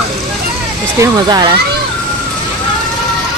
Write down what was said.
उसके भी मज़ा आ रहा है।